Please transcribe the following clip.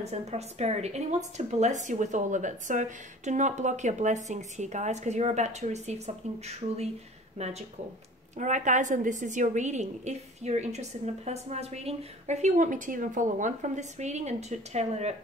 And prosperity, and he wants to bless you with all of it. So do not block your blessings here, guys, because you're about to receive something truly magical. All right, guys, and this is your reading. If you're interested in a personalized reading, or if you want me to even follow on from this reading and to tailor it